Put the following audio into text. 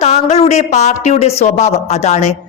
താങ്കളുടെ പാർട്ടിയുടെ സ്വഭാവം അതാണ്.